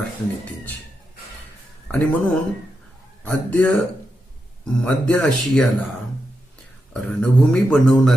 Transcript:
राष्ट्रनेत्यांची. आणि म्हणून मध्य आशियाला रणभूमी बनवणारे.